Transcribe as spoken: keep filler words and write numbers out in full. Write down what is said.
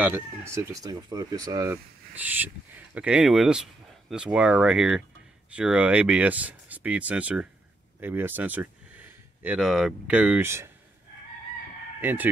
Got it. Let's see if this thing will focus. Uh, shit. Okay, anyway, this, this wire right here is your uh, A B S speed sensor, A B S sensor. It uh, goes into